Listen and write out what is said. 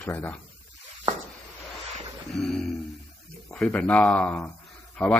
出来的。亏本啦，好吧。